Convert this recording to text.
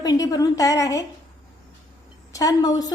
पेंडी बनवून तयार आहे. छान मऊसूद.